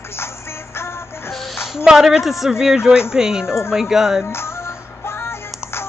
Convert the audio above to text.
Moderate to severe joint pain. Oh my god.